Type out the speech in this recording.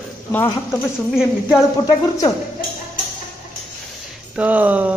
ମା, ତମେ ସୁମି ଏମିତି ଆଳୁ ପରଟା କରୁଛ ତ।